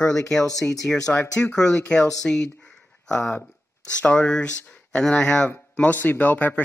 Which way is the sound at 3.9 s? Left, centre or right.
Left.